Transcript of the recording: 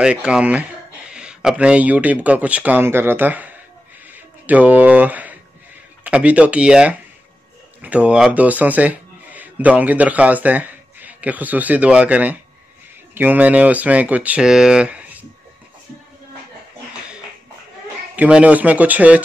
एक काम में अपने यूट्यूब का कुछ काम कर रहा था, जो अभी तो किया है। तो आप दोस्तों से दुआओं की दरख्वास्त है कि ख़ुसूसी दुआ करें, क्यों मैंने उसमें कुछ।